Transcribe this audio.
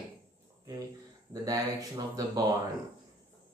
Okay, the direction of the bond.